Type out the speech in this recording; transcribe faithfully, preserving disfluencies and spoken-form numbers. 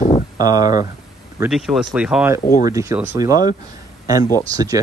are ridiculously high or ridiculously low, and what suggestions.